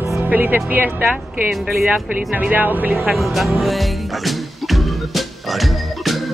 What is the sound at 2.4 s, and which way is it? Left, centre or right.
Speech, right.